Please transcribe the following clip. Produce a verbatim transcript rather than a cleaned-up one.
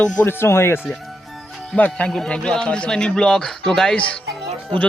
পরিশ্রম হয়ে গেছে। But thank you, thank you. This my new blog. তো গাইস, পুজো।